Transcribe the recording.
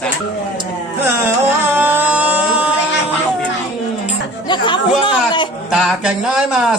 Ta keng ꞌnái ꞌmá.